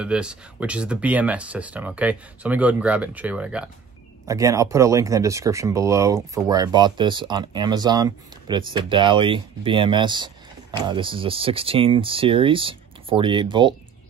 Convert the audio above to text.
This, which is the BMS system, okay? So let me go ahead and grab it and show you what I got. Again, I'll put a link in the description below for where I bought this on Amazon, but it's the Daly BMS. This is a 16 series, 48 volt.